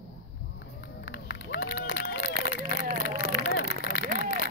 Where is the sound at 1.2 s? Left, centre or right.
Left.